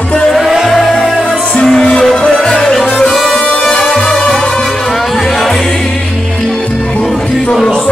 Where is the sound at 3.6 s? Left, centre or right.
Centre.